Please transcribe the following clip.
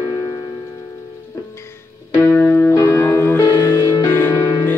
(no speech)